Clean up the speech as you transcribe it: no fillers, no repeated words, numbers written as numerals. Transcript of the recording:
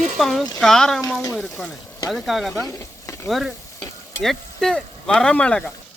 இனிப்பாகவும் காரமாகவும் இருக்கணும். அதுக்காக தான் ஒரு 8 வரமிளகாய்.